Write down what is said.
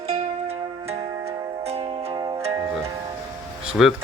Дуже швидко.